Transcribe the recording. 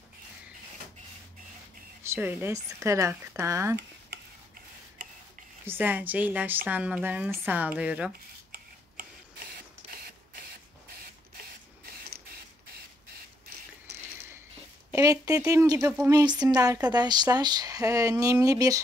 Şöyle sıkaraktan güzelce ilaçlanmalarını sağlıyorum. Evet, dediğim gibi bu mevsimde arkadaşlar nemli bir